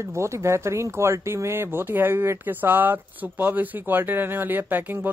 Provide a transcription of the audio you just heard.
बहुत ही बेहतरीन क्वालिटी में, बहुत ही हैवी वेट के साथ सुपर्ब इसकी क्वालिटी रहने वाली है। पैकिंग बहुत।